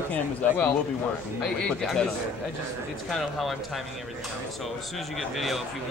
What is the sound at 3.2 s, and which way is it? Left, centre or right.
Speech, centre.